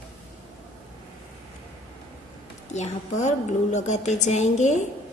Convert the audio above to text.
यहाँ पर ग्लू लगाते जाएंगे।